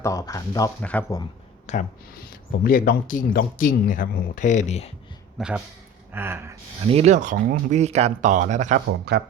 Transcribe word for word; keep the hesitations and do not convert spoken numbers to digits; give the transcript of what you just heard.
ต่อผ่าน dock นะครับผมครับ ผมเรียก docking docking นะครับโอ้โหเท่ดี นะครับอ่าอันนี้เรื่องของวิธีการต่อแล้วนะครับผมครับ